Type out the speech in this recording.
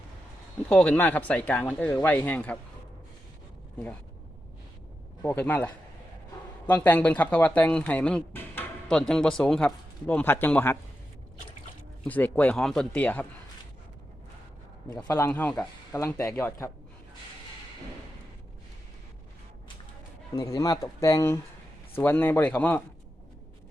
มันโผล่ขึ้นมาครับใส่กลางมันไวแห้งครับ นี่ก็ โผล่ขึ้นมาล่ะ ลองแต่งเบิ่งครับเขาว่าแต่งให้มัน ต้นจังบ่สูงครับลมพัดจังบ่หัก มันสิได้กล้วยหอมต้นเตี้ยครับ นี่ก็ฝรั่งเฮากะกำลังแตกยอดครับ นี่ก็สิมาตกแต่งสวนในบริเขามา